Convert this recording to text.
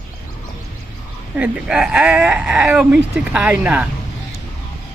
ও মিষ্টি খায় না।